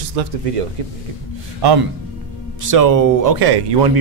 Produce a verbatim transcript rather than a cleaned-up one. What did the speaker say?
Just left the video. Um, so okay, you want to be